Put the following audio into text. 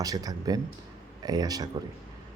পাশে থাকবেন এই আশা করি।